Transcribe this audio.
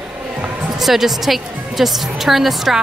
So just turn the strap.